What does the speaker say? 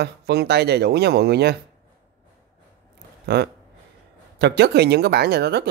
Vân tay đầy đủ nha mọi người nha. Đó. Thực chất thì những cái bản này nó rất.